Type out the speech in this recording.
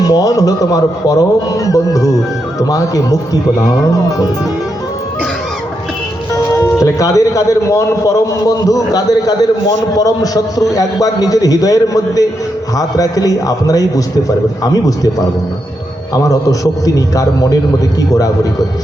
মন হলো তোমার পরম বন্ধু, তোমাকে মুক্তি প্রদান করবে। তাহলে কাদের কাদের মন পরম বন্ধু, কাদের কাদের মন পরম শত্রু, একবার নিজের হৃদয়ের মধ্যে হাত রাখলেই আপনারাই বুঝতে পারবেন, আমি বুঝতে পারবো না, আমার অত শক্তি নেই কার মনের মধ্যে কি ঘোরাঘুরি করছে।